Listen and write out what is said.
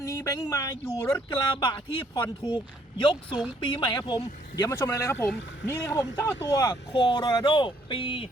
นี้แบงค์มาอยู่รถกระบะที่ผ่อนถูกยกสูงปีใหม่ครับผม เดี๋ยวมาชมกันเลยครับผม นี่เลยครับผมเจ้าตัวโคโลราโดปี